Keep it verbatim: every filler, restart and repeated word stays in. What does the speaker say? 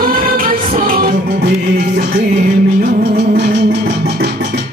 देश प्रेमियों।